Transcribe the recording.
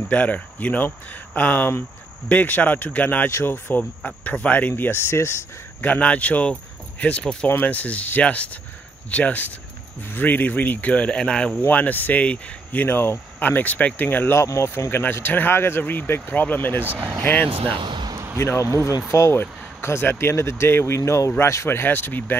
Better, you know. Big shout out to Garnacho for providing the assist. Garnacho, his performance is just really, really good. And I want to say, you know, I'm expecting a lot more from Garnacho. Ten Hag has a really big problem in his hands now, you know, moving forward. Because at the end of the day, we know Rashford has to be benched.